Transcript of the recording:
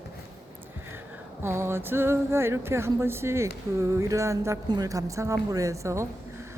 제가 이렇게 한 번씩 이러한 작품을 감상함으로 해서